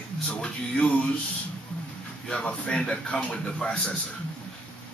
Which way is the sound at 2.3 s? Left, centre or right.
Centre.